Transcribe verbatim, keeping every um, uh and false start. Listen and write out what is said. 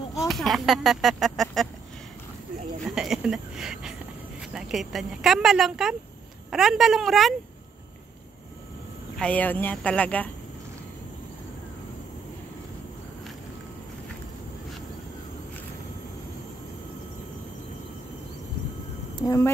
Ko, sabi niya. Ayan na. Ayan na. Nakita niya. Come, balong, come. Run, balong, run. Ayaw niya talaga. Yung.